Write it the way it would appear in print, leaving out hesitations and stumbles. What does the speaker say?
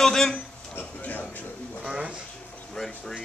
Building. All right. Ready, 3.